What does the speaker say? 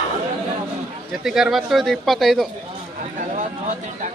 ಜೊತೆಗೆ 60, ಇದು 25.